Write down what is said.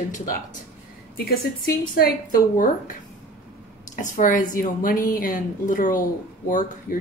Into that, because it seems like the work, as far as, you know, money and literal work, your